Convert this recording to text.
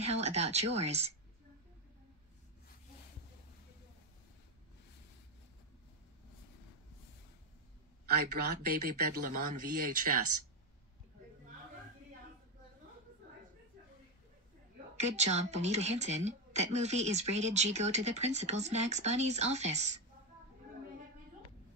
How about yours? I brought Baby Bedlam on VHS. Good job, Bonita Hinton. That movie is rated G. Go to the principal's Max Bunny's office.